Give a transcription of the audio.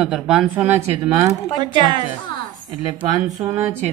500ના છેદમાં 50, એટલે 500ના છેદ.